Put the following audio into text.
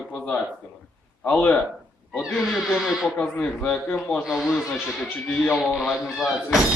Козацькими. Але один єдиний показник, за яким можна визначити, чи дієва організація.